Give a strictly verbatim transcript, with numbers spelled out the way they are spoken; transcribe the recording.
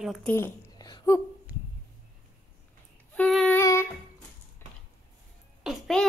Hotel. Uh. Ah. Espera.